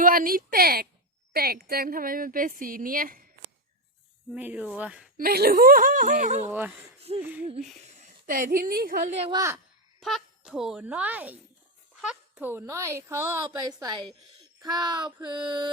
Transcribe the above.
ดูอันนี้แปลก แปลกจังทำไมมันเป็นสีเนี้ย ไม่รู้อะ ไม่รู้ ไม่รู้อะ แต่ที่นี่เขาเรียกว่า ผักโถน้อย ผักโถน้อยเขาเอาไปใส่ข้าวพื